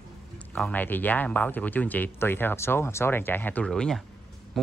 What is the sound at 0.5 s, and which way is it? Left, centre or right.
Speech, centre.